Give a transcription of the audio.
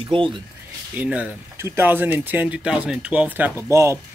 Golden in a 2010, 2012 type of bulb.